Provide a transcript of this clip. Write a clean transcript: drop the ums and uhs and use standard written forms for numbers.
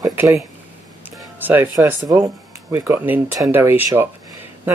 Quickly. So first of all, we've got Nintendo eShop.